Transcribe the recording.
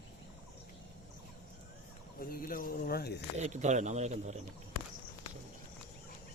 ওইগুলো ওরম হয়ে গেছে। একটু ধরেন, আমার এখানে ধরেন একটু।